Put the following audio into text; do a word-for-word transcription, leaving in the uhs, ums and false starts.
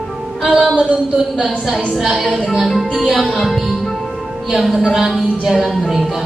Allah menuntun bangsa Israel dengan tiang api yang menerangi jalan mereka.